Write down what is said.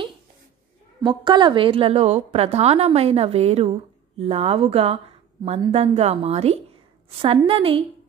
మొక్కల వేర్లలో ప్రధానమైన వేరు లావుగా మందంగా మారి సన్నని